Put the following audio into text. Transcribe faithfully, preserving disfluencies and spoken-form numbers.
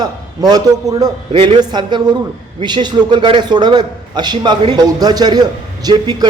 महत्त्वपूर्ण रेल्वे स्थानकांवरून विशेष लोकल गाड्या सोडाव्यात, अशी मागणी बौद्धाचार्य जे पी.